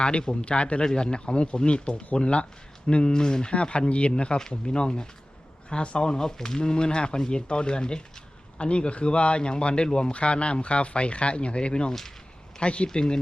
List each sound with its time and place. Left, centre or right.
0.0 s speech: left